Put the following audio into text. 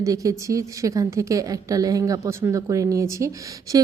দেখেছি, সেখান থেকে একটা লেহেঙ্গা পছন্দ করে নিয়েছি।